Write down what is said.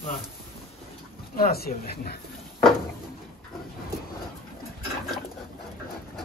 На, сен.